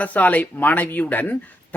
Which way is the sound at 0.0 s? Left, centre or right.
Left.